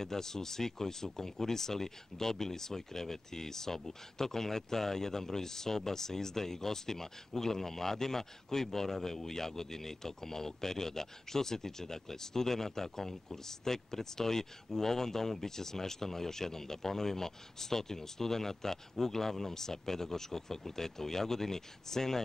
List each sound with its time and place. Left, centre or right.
0.0 s speech: centre